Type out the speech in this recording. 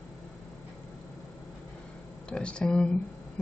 То есть они